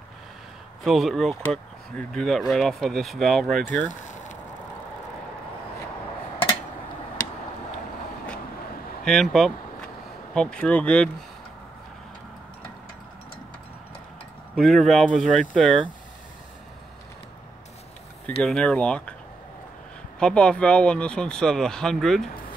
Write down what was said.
Fills it real quick. You do that right off of this valve right here. Hand pump, pumps real good. Bleeder valve is right there to get an airlock. Pop off valve on this one set at 100.